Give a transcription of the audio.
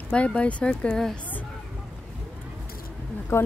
Bye bye circus. Lakaw.